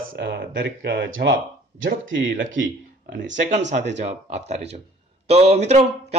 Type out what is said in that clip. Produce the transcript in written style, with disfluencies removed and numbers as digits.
દરેક જવાબ ઝડપથી લખી અને સેકન્ડ સાથે જવાબ આપતા રહેજો. તો મિત્રો.